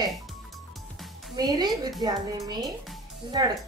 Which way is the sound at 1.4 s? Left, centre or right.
Centre.